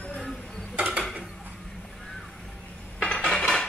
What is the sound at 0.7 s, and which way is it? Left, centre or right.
Mechanisms, right.